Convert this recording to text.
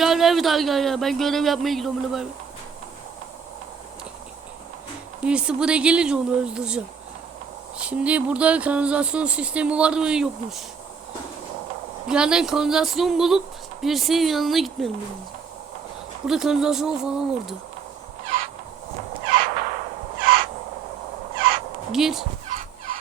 Evet arkadaşlar, ben görev yapmaya gidiyorum. Bay bay. Birisi buraya gelince onu öldüreceğim. Şimdi burada kanalizasyon sistemi var mı, yokmuş. Bir yerden kanalizasyon bulup birisinin yanına gitmem lazım. Burada kanalizasyon falan vardı. Gir.